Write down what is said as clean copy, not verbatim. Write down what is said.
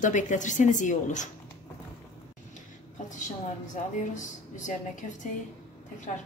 Bekletirseniz iyi olur. Patlıcanlarımızı alıyoruz. Üzerine köfteyi tekrar.